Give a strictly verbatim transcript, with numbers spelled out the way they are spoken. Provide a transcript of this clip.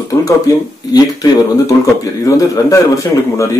தொல்காப்பியம் இயற்றியவர் வந்து தொல்காப்பியர். இது வந்து ரெண்டாயிரம் வருஷங்களுக்கு முன்னாடி.